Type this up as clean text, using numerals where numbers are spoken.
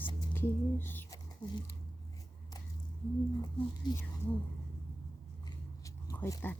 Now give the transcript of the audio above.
Kiss ค่อยตัด